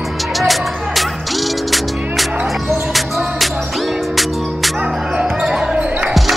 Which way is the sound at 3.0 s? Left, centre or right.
Centre.